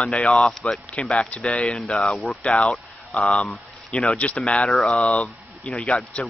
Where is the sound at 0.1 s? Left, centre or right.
Left.